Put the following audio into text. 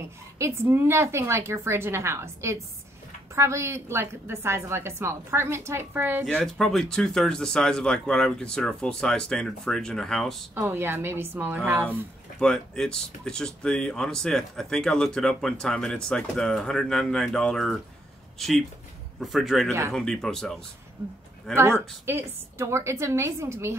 It's nothing like your fridge in a house. It's probably like the size of like a small apartment type fridge. Yeah, it's probably 2/3 the size of like what I would consider a full-size standard fridge in a house. Oh yeah, maybe smaller half. But it's just the, honestly, I think I looked it up one time, and it's like the $199 cheap refrigerator that Home Depot sells. And it works. It's amazing to me.